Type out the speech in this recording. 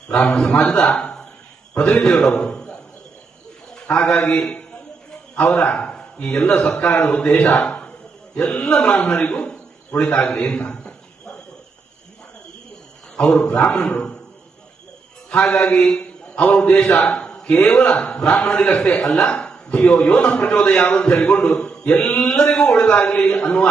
ಬ್ರಾಹ್ಮಣ ಸಮಾಜದ ಪ್ರತಿನಿಧಿಗಳವರು. ಹಾಗಾಗಿ ಅವರ ಈ ಎಲ್ಲ ಸರ್ಕಾರದ ಉದ್ದೇಶ ಎಲ್ಲ ಬ್ರಾಹ್ಮಣರಿಗೂ ಒಳಿತಾಗಲಿ ಅಂತ. ಅವರು ಬ್ರಾಹ್ಮಣರು, ಹಾಗಾಗಿ ಅವರ ಉದ್ದೇಶ ಕೇವಲ ಬ್ರಾಹ್ಮಣರಿಗಷ್ಟೇ ಅಲ್ಲ, ಧಿಯೋ ಯೋನ ಪ್ರಚೋದಯಾತ್ ಅಂತ ಹೇಳಿಕೊಂಡು ಎಲ್ಲರಿಗೂ ಒಳಿತಾಗಲಿ ಅನ್ನುವ.